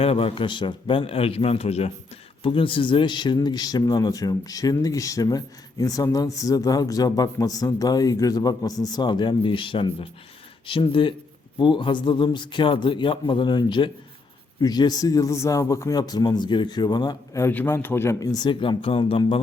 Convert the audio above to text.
Merhaba arkadaşlar, ben Ercüment Hoca. Bugün sizlere şirinlik işlemini anlatıyorum. Şirinlik işlemi insanların size daha güzel bakmasını, daha iyi göze bakmasını sağlayan bir işlemdir. Şimdi bu hazırladığımız kağıdı yapmadan önce ücretsiz yıldızname bakımı yaptırmanız gerekiyor bana. Ercüment Hocam Instagram kanalından bana